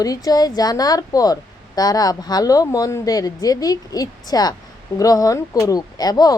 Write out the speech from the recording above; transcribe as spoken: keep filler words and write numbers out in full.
পরিচয় জানার পর তারা ভালো মন্দের যেদিক ইচ্ছা গ্রহণ করুক এবং।